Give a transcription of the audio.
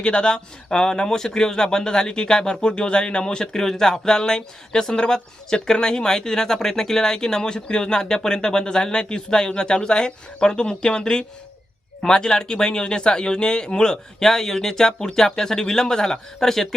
की दादा, नमो शेतकरी योजना बंद झाली की काय? भरपूर दिवस झाले नमो शेतकरी योजनेचा हप्ता आला नाही. त्या संदर्भात शेतकऱ्यांना ही माहिती देण्याचा प्रयत्न केलेला आहे की नमो शेतकरी योजना अद्यापर्यंत बंद झाली नाही, ती सुद्धा योजना चालूच आहे. परंतु मुख्यमंत्री माझी लाडकी बहीण योजनेमुळं या योजनेच्या पुढच्या हप्त्यासाठी विलंब झाला. तर शेतकरी.